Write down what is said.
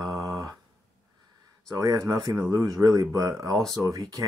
So he has nothing to lose really, but also if he